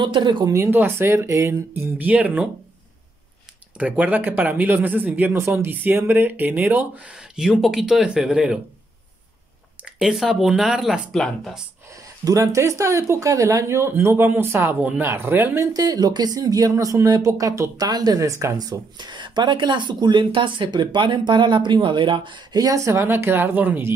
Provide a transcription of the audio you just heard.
No te recomiendo hacer en invierno. Recuerda que para mí los meses de invierno son diciembre, enero y un poquito de febrero. Es abonar las plantas. Durante esta época del año no vamos a abonar. Realmente lo que es invierno es una época total de descanso. Para que las suculentas se preparen para la primavera, ellas se van a quedar dormiditas.